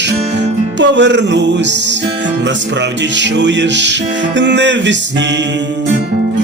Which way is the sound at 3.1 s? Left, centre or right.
Right.